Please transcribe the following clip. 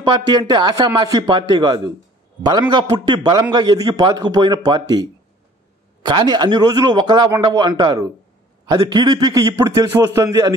Party అంటే ఆషామాషీ party కాదు. బలంగా పుట్టి బలంగా ఎదిగి పాతుకుపోయిన పార్టీ. కానీ అన్ని రోజులు ఒకలా ఉండవు అంటారు. అది టీడీపీకి ఇప్పుడు తెలిసి వస్తుంది అని.